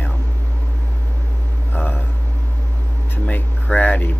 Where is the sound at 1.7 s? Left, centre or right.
Left.